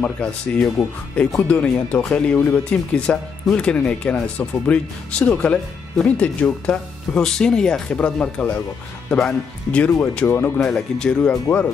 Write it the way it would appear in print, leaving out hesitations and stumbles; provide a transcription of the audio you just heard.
Markaasi iyagu ay ku doonayaan Tuchel iyo weliba tiimkiisa wiilkan inay keenaan Stamford Bridge. Sidoo kale labinta joogta wuxuu siinayaa khibrad marka la ego. Dabcan Giroud waa jooga, waan ognahay, laakiin Giroud, Aguero.